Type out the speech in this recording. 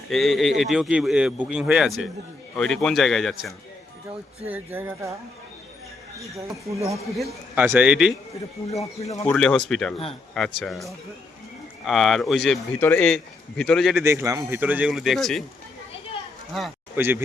এটিও কি বুকিং হয়ে আছে? ওইটি কোন জায়গায় যাচ্ছেন? এটা হচ্ছে জায়গাটা পুরুলিয়া হসপিটাল। আচ্ছা, এটি এটা পুরুলিয়া হসপিটাল। পুরুলিয়া হসপিটাল। হ্যাঁ। আচ্ছা, আর ওই যে ভিতরে, ভিতরে যেটি দেখলাম, ভিতরে যেগুলো দেখছি, হ্যাঁ, ওই যে।